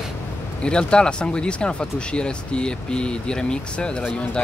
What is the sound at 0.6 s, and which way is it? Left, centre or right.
Speech, left.